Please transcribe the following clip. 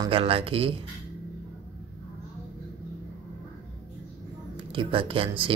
Congkel lagi di bagian SIM.